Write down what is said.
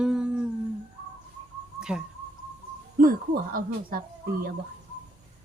ม ค่ะ มือขวาเอาโทรศัพท์ตีเอาบ่